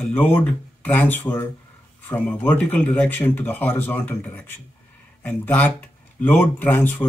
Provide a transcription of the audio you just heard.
Load transfer from a vertical direction to the horizontal direction. And that load transfer